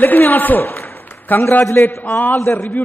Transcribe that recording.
Let me also congratulate all the review.